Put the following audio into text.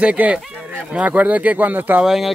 Que me acuerdo que cuando estaba en el